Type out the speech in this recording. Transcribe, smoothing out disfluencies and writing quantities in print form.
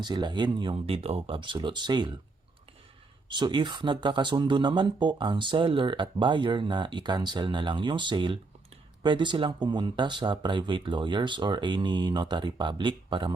Kansilahin yung deed of absolute sale. So if nagkakasundo naman po ang seller at buyer na i-cancel na lang yung sale, pwede silang pumunta sa private lawyers or any notary public para